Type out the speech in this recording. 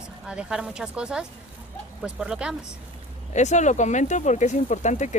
A dejar muchas cosas, pues por lo que amas. Eso lo comento porque es importante que